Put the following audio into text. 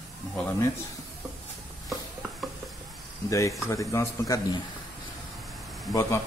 No rolamento. E daí aqui você vai ter que dar umas pancadinhas. Bota uma